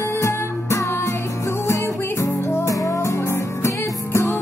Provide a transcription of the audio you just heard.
Like the way we flow. It's